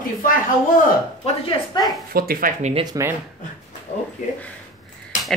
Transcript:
45 hour. What did you expect? 45 minutes, man. Okay.